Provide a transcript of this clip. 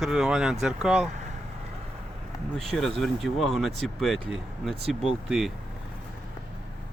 Регулювання дзеркал. Ну, ще раз зверніть увагу на ці петлі, на ці болти.